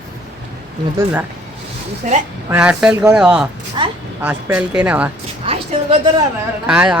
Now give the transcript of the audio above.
ఉంటుందా? సరే. మన హాస్పిటల్కి కూడా హాస్పిటల్కి అయినావా? హాస్టల్కి పోతారా? కాదు.